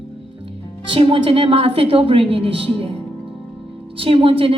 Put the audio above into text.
ချီးမွမ်းခြင်းထဲမှာအသစ်သောပဋိညာဉ်တွေရှိတယ်။ချီးမွမ်းခြင်း။